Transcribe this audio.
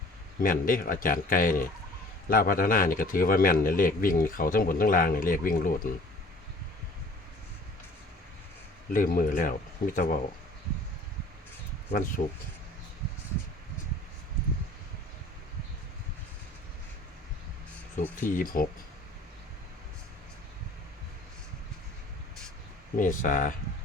แม่นเด้อาจารย์ไก่นี่ ลาวพัฒนานี่ก็ถือว่าแม่นในเลขวิ่งเขาทั้งบนทั้งล่างนี่เลขวิ่งรูด ลืมมือแล้วมิตรเว้า วันศุกร์ ศุกร์ที่26เมษา